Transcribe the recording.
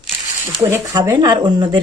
করে খাবেন আর অন্যদের।